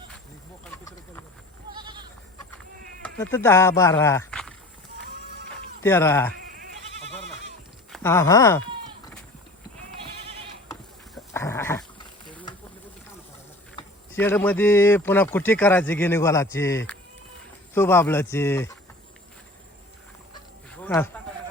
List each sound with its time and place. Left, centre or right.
0.6 s a sound: centre
1.7 s goat: centre
3.0 s speech: centre
5.8 s speech: centre
6.4 s goat: right
7.9 s speech: centre
10.7 s dog: centre
12.3 s a sound: centre
13.7 s speech: centre
20.7 s a sound: centre